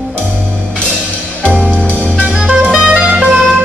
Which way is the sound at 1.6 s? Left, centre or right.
Left.